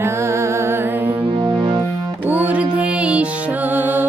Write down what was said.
ঊর্ধ্বে ঈশ্বর।